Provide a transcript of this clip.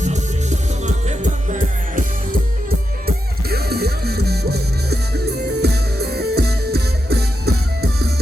เอาสิงห์สมัครเพชรบ้านแพง เดี๋ยวเดี๋ยว